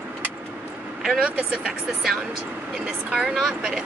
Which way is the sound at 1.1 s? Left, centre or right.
Centre.